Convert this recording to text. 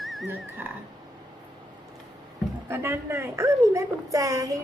นะคะ แล้วก็ด้านในอ้าวมีแม่กุญแจให้